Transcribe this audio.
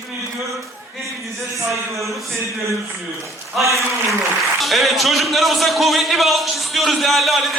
Ediyorum. Hepinize saygılarımı, sevgilerimi sunuyorum. Hayırlı uğurlu olsun. Evet, çocuklarımıza kuvvetli bir alkış istiyoruz değerli Ali.